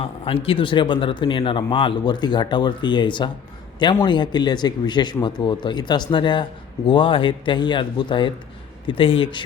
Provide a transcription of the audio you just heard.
आणखी दुसऱ्या बंदरातून येणारा माल वरती घाटावरती यायचा. त्यामुळे ह्या किल्ल्याचं एक विशेष महत्त्व होतं. इथं असणाऱ्या गुहा आहेत, त्याही अद्भुत आहेत. तिथेही एक.